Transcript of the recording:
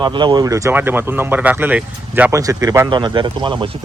आपल्याला व्हिडिओच्या माध्यमातून नंबर टाकलेला आहे. जे आपण शेतकरी बांधवांना जर तुम्हाला म्हशी.